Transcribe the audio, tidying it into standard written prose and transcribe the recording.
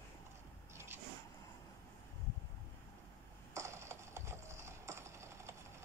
(no speech)